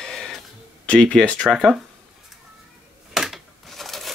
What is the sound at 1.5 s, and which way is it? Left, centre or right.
Speech, centre.